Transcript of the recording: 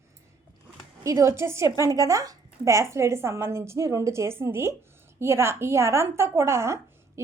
ఇది వచ్చేసి చెప్పాను కదా, బ్యాస్లెట్ సంబంధించి రెండు చేసింది. ఈ అరంతా కూడా.